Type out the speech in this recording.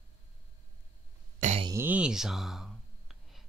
え、いいじゃん。